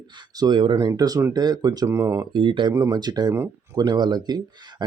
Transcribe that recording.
So ఎవరైనా interest ఉంటే కొంచెం ఈ టైంలో మంచి టైము కొనే వాళ్ళకి.